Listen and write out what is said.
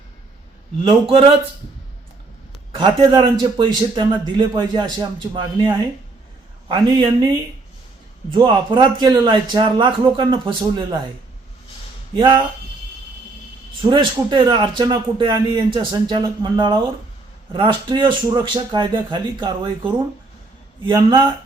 लवकरच खातेदारांचे पैसे त्यांना दिले पाहिजे अशी आमची मागणी आहे. आणि यांनी जो अपराध केलेला आहे, 4 लाख लोकांना फसवलेला आहे, या सुरेश कुटे, अर्चना कुटे आणि यांच्या संचालक मंडळावर राष्ट्रीय सुरक्षा कायद्याखाली कारवाई करून यांना.